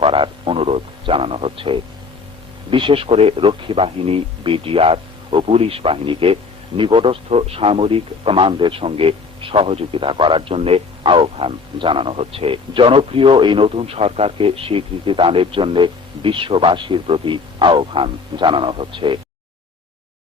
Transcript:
করার অনুরোধ জানানো হচ্ছে। বিশেষ করে রক্ষী বাহিনী, বিডিআর ও পুলিশ বাহিনীকে নিকটস্থ সামরিক কমান্ডের সঙ্গে সহযোগিতা করার জন্য আহ্বান জানানো হচ্ছে। জনপ্রিয় এই নতুন সরকারকে স্বীকৃতি দানের জন্য বিশ্ববাসীর প্রতি আহ্বান জানানো হচ্ছে।